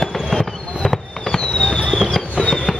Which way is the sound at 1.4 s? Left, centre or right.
Left.